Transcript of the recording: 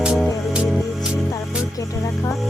তেল দিয়ে দিয়েছি। তারপর কেটে রাখা।